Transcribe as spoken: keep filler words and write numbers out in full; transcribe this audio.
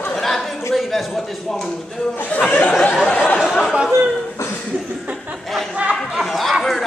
But I do believe that's what this woman was doing. And, you know, I've heard